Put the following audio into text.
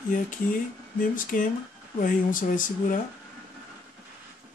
E aqui, mesmo esquema, o R1 você vai segurar.